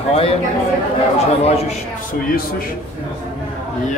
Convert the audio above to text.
Heuer, os relógios suíços. E